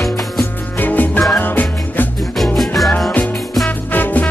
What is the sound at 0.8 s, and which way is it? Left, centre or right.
Music, left.